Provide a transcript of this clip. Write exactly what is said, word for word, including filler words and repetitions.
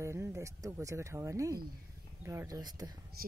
हेर्नु नि त, यस्तो घोचेको ठाउँमा नि ब्लड जस्तो।